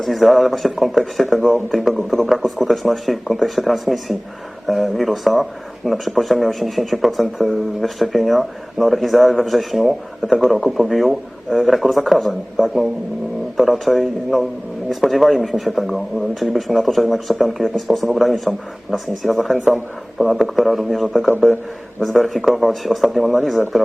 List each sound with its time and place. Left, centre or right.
0.0 s speech: centre